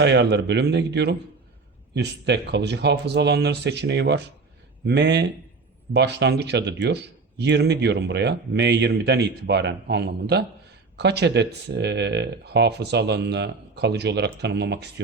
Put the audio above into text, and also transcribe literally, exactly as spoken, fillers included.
Ayarları bölümüne gidiyorum. Üstte kalıcı hafıza alanları seçeneği var. M başlangıç adı diyor. yirmi diyorum buraya. M yirmiden itibaren anlamında. Kaç adet e, hafıza alanını kalıcı olarak tanımlamak istiyorsun?